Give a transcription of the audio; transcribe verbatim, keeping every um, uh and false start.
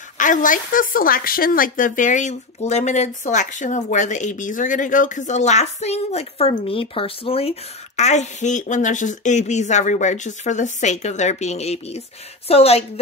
I like the selection, like the very limited selection of where the A Bs are gonna go, 'cause the last thing, like for me personally, I hate when there's just A Bs everywhere just for the sake of there being A Bs. So like